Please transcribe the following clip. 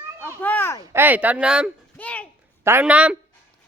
અભય. એ તારું નામ? તારું નામ?